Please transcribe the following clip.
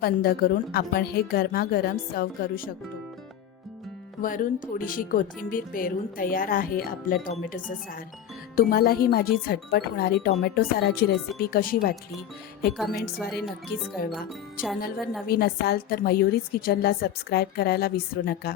बंद करून आपण हे गरमागरम सर्व करू शकतो. वरून थोडीशी कोथिंबीर पेरून तयार आहे आपलं टोमॅटोचं सार. तुम्हाला ही माझी झटपट होणारी टोमॅटो साराची रेसिपी कशी वाटली हे कमेंट्सद्वारे नक्कीच कळवा. चॅनलवर नवीन असाल तर मयुरीज किचनला सबस्क्राईब करायला विसरू नका.